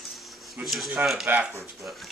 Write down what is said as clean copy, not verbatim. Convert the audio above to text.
Which is kind of backwards, but.